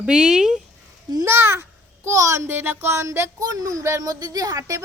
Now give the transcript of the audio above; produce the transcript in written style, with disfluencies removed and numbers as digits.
না কন্দে না কন্দে কোন নোংরার মধ্যে দিয়ে হাঁটে।